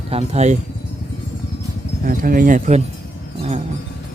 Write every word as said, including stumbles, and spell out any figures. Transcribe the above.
ถามไทย อ่าทางใหญ่ๆเพิ่น อ่า